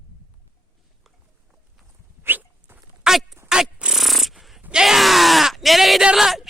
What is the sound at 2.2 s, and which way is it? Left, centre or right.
Dog, right.